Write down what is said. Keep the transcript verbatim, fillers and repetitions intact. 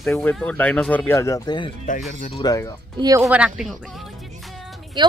हुए तो डायनासोर भी आ जाते हैं, टाइगर जरूर आएगा। ये ओवर एक्टिंग हो गई। ये।